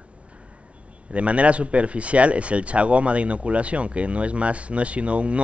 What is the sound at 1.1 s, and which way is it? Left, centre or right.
Speech, right.